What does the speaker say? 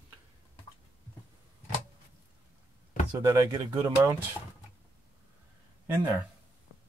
So that I get a good amount in there.